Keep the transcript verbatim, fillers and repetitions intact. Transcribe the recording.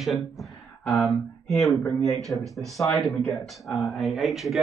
Um, here we bring the h over to this side and we get uh, A H again.